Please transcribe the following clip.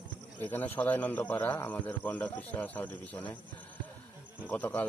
এখানে সদানন্দপাড়া, আমাদের গন্ডাতুষা সাব ডিভিশনে গতকাল।